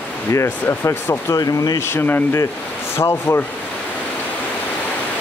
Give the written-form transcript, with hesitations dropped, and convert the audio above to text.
Yes, effects of the illumination and the sulfur.